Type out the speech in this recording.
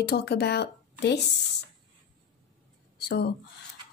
Talk about this. So.